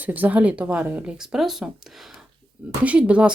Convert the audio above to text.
І взагалі товари Аліекспресу. Пишіть, будь ласка.